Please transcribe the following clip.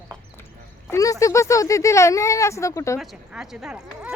ती नुसती बसवते तिला, नाही ना सुद्धा कुठं. आचे धरा.